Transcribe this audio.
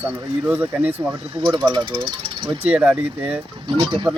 ఈ రోజు కనీసం ఒక ట్రిప్ కూడా పడలేదు. వచ్చి ఇక్కడ అడిగితే ముందు టిప్పర్.